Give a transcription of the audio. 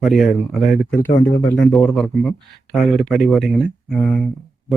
പടിയായിരുന്നു. അതായത് ഇപ്പോഴത്തെ വണ്ടികളിലെല്ലാം ഡോർ തുറക്കുമ്പം താഴെ ഒരു പടി പോലെ ഇങ്ങനെ.